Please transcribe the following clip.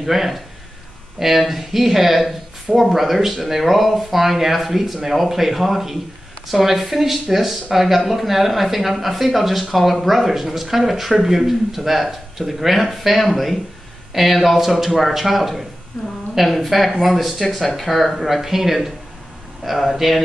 Grant. And he had four brothers, and they were all fine athletes, and they all played hockey. So when I finished this, I got looking at it, and I think I'll just call it Brothers. And it was kind of a tribute to that, to the Grant family, and also to our childhood. Aww. And in fact, one of the sticks I carved, or I painted, Danny.